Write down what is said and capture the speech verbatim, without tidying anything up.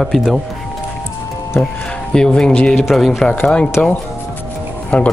Rapidão, né? E eu vendi ele pra vir pra cá, então agora.